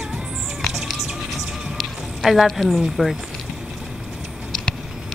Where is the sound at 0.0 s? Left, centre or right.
Centre.